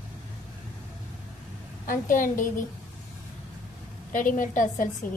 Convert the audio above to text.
అంతే అండి, ఇది రెడీమేడ్ టస్సల్స్ ఇవి.